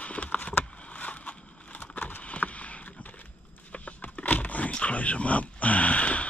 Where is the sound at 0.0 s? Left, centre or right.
Left.